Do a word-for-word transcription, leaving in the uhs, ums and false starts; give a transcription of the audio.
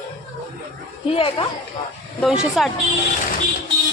ही आहे का दोनशे साठ?